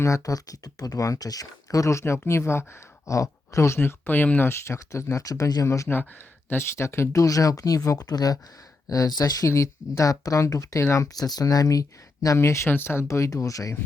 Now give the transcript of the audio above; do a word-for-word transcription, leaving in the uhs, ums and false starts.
Akumulatorki tu podłączyć. Różne ogniwa o różnych pojemnościach, to znaczy będzie można dać takie duże ogniwo, które zasili, da prądu w tej lampce co najmniej na miesiąc albo i dłużej.